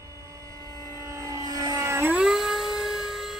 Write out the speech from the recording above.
(no speech)